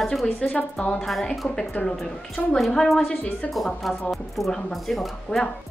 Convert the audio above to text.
가지고 있으셨던 다른 에코백들로도 이렇게 충분히 활용하실 수 있을 것 같아서 룩북을 한번 찍어봤고요.